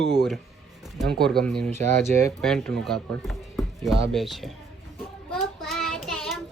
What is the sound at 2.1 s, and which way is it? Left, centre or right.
A child's voice, centre.